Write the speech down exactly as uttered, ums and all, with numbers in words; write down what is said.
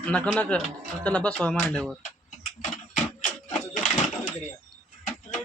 नका नका, त्याला बसवा मांड्यावर.